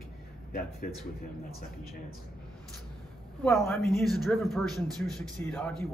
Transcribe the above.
That fits with him, that second chance? Well, I mean, he's a driven person to succeed hockey.